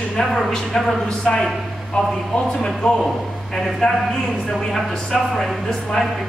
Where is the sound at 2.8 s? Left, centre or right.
Centre.